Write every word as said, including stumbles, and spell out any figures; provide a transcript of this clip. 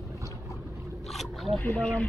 Masih dalam.